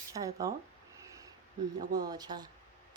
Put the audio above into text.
자, 이거. 요거 자.